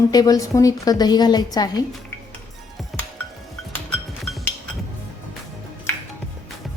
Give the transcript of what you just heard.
Tablespoon इतकं दही घालायचं आहे.